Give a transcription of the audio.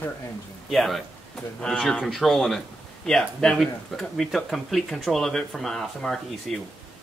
Engine. Yeah. Right. But you're controlling it. Yeah. Then we took complete control of it from an aftermarket ECU.